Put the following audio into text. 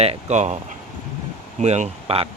และก็ เมืองปาก